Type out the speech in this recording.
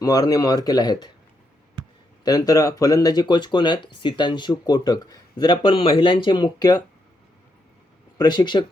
Morne Morkel आहेत. त्यानंतर फलंदाजी कोच कोण आहेत? सितांशू कोटक. जर आपण महिलांचे मुख्य प्रशिक्षक